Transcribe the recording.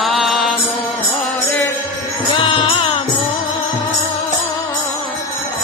Hare Ram.